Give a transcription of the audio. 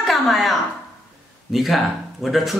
干嘛呀？你看我这出。